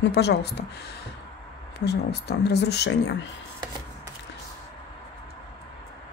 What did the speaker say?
Ну, пожалуйста. Пожалуйста, разрушение.